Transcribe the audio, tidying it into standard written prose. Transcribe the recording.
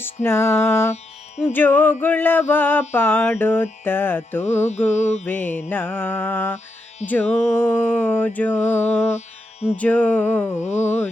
Krishna ಜೋಗುಳವ ಪಾಡುತ್ತ ತೂಗುವೆನಾ, ಜೋ ಜೋ ಜೋ.